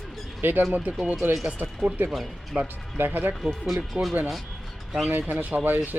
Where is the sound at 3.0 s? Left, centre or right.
Right.